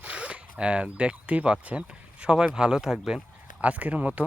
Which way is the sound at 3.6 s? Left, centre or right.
Right.